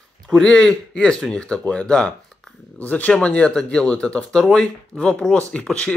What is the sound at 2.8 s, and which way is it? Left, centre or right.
Speech, left.